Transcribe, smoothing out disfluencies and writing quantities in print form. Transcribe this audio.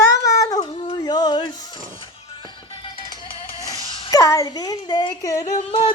Zaman oluyor. Kalbimde kırılma.